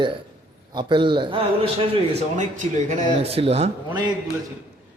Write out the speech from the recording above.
Apple? হ্যাঁ, ওগুলো শেষ হয়ে গেছে, অনেক ছিল এখানে। অনেক ছিল, হ্যাঁ? অনেকগুলো ছিল।